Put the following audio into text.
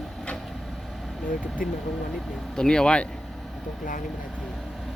เลยกับที่มาลงมานิดหนึ่ง ตรงนี้เอาไว้ ตรงกลางนี่ไม่ได้เท